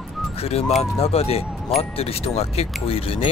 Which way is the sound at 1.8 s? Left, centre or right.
Left.